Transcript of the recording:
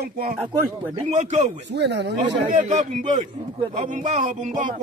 Nkwọ bụ nwoke Owe. Ọ bụ mgbe eke, ọ bụ mgbe orie, ọ bụ mgbe ahụ, ọ bụ mgbe ọkwọ.